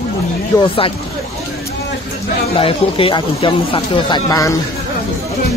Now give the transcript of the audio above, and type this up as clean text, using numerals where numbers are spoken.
យកសាច់ដែលពួកគេអាចចិញ្ចឹមសត្វយកសាច់បាន។